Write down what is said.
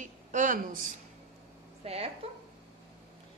Anos, certo?